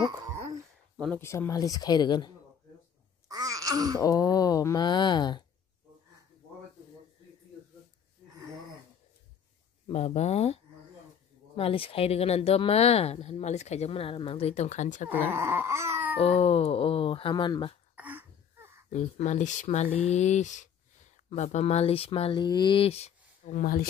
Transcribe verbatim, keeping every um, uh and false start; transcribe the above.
Mono kisa malis khairwgana. Oh ma. Baba malis khairwgana do ma. Malis khaijak mana aram nangjai tongkha ani sakla. Oh oh haman ba. Malis malis. Baba malis malis. Malis.